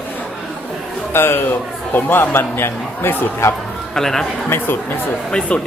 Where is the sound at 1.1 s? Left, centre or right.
Left.